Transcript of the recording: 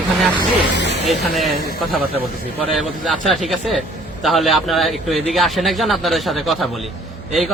এখানে আসছি, এখানে কথাবার্তা বলতেছি। পরে বলতেছি আচ্ছা ঠিক আছে, তাহলে আপনারা একটু এদিকে আসেন একজন, আপনাদের সাথে কথা বলি। এই।